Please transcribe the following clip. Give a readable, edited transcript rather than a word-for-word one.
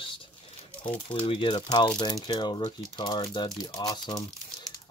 Hopefully we get a Paolo Banchero rookie card. That'd be awesome.